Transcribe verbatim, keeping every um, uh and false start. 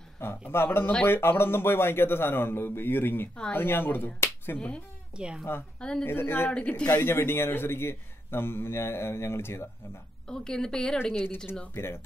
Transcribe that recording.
ആ, അപ്പൊ അവിടെ ഒന്നും പോയി അവിടെ ഒന്നും പോയി വാങ്ങിക്കാത്ത സാധനമാണല്ലോ ഈ റിങ്. അത് ഞാൻ കൊടുത്തു, സിമ്പിൾ. Yeah. ആ. ഇത് അതെന്താ ഇത് അവിടെ കിട്ടി? കഴിഞ്ഞ വെഡിങ് ആനിവേഴ്സറിക്ക് ഞാൻ ഞങ്ങൾ ചെയ്ത കണ്ടാ. ഓക്കെ, എന്ന് പേര് എവിടെയെങ്കിലും എഴുതിയിട്ടുണ്ടോ? പിരകത്ത്.